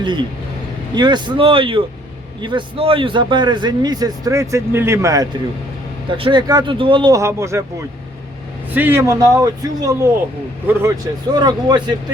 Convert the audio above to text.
І весною за березень місяць 30 мм. Так що яка тут волога може бути? Сіємо на оцю вологу. Коротше, 48.